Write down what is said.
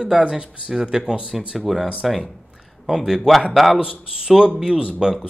Cuidados a gente precisa ter com o cinto de segurança, hein? Vamos ver, guardá-los sob os bancos.